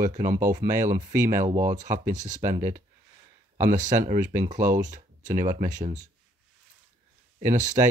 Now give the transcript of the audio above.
Working on both male and female wards have been suspended, and the centre has been closed to new admissions. In a